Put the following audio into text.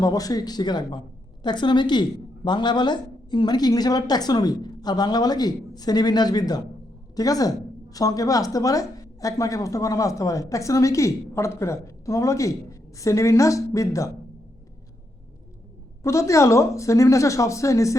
অবশ্যই শিখে রাখবা। ট্যাক্সোনমি কি বাংলা বলে, মানে কি ইংলিশে বলে ট্যাক্সোনমি, আর বাংলা বলে কি শ্রেণীবিন্যাসবিদ্যা। ঠিক আছে, সংক্ষেপে আসতে পারে, এক মার্কে প্রশ্ন করা আসতে পারে। ট্যাক্সোনমি কি হঠাৎ করে তোমরা বলো কি শ্রেণীবিন্যাস বিদ্যা। প্রযুক্তি হলো শ্রেণীবিন্যাসের সবচেয়ে নিচে।